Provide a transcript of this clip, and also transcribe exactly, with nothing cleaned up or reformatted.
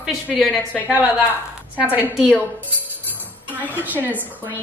Fish video next week. How about that? Sounds like a deal. My kitchen is clean.